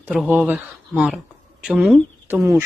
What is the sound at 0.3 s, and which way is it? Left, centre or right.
Speech, right.